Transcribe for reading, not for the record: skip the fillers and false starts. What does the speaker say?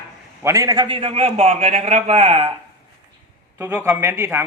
วันนี้นะครับที่ต้องเริ่มบอกเลยนะครับว่า ทุกๆคอมเมนต์ที่ถาม